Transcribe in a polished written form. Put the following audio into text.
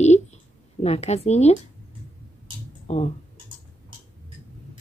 Na casinha, ó.